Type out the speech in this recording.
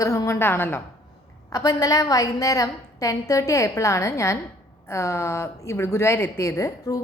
ആഗ്രഹം കൊണ്ടാണല്ലോ. അപ്പോൾ ഇന്നലെ വൈകുന്നേരം 10:30 ആയപ്പോഴാണ് ഞാൻ ഇവിടെ ഗുരുവായൂർ എത്തിയത്. റൂം.